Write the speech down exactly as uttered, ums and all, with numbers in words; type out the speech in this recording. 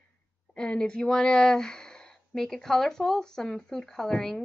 And if you wanna make it colorful, some food coloring.